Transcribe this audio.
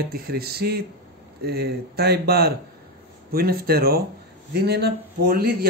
Τη χρυσή tie bar που είναι φτερό, δίνει ένα πολύ